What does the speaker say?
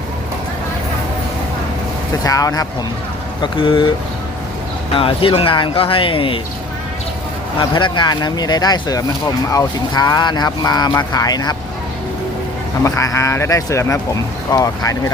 เช้าๆนะครับผมก็คือ ที่โรงงานก็ให้ พนักงานนะมีรายได้เสริมนะครับผมเอาสินค้านะครับมาขายนะครับ เอามาขายหารายได้เสริมนะครับผมก็ขายในเวลา